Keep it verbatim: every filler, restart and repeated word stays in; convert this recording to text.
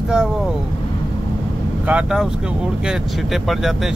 का वो कांटा उसके उड़ के छींटे पड़ जाते हैं।